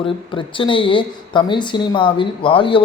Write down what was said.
ஒரு பிரச்சனையே தமிழ் சினிமாவில் வாலி.